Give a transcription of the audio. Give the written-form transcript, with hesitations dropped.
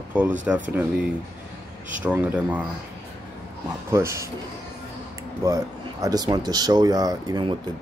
Pull is definitely stronger than my push. But I just want to show y'all, even with the